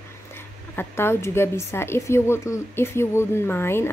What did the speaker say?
Atau juga bisa if you wouldn't mind.